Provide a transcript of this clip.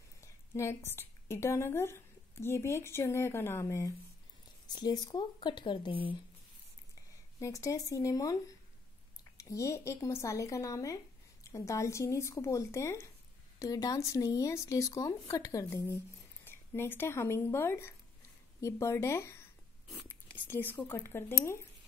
Next Itanagar, ये भी एक जगह का नाम है, इसलिए इसको कट कर देंगे। नेक्स्ट है सिनेमॉन, ये एक मसाले का नाम है, दालचीनी इसको बोलते हैं, तो ये डांस नहीं है, इसलिए इसको हम कट कर देंगे। नेक्स्ट है हमिंग बर्ड, ये बर्ड है, इसलिए इसको कट कर देंगे।